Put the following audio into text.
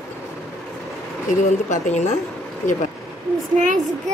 இது வந்து பார்த்தீங்கன்னா இங்கே ஸ்நாக்ஸுக்கு.